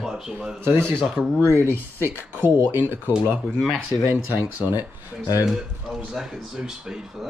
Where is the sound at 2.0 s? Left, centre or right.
Right.